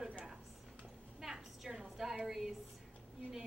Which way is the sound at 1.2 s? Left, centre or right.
Centre.